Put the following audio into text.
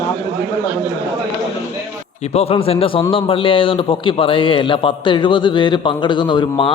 ഇപ്പോൾ ഫ്രണ്ട്സ്, എന്റെ സ്വന്തം പള്ളി ആയതുകൊണ്ട് പൊക്കി പറയുകയല്ല, 10-70 പേര് പങ്കെടുക്കുന്ന ഒരു.